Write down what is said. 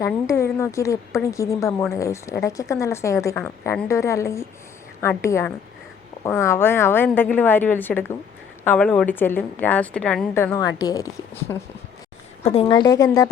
രണ്ടുപേരും നോക്കിയാൽ എപ്പോഴും കിരിയും പമ്പുമാണ് ഗൈസ്. ഇടയ്ക്കൊക്കെ നല്ല സ്നേഹത്തിൽ കാണും രണ്ടുപേരും, അല്ലെങ്കിൽ അടിയാണ്. അവൻ എന്തെങ്കിലും വാരി വലിച്ചെടുക്കും, അവൾ ഓടിച്ചെല്ലും. ലാസ്റ്റ് രണ്ടെണ്ണം അടിയായിരിക്കും. അപ്പോൾ നിങ്ങളുടെയൊക്കെ എന്താ?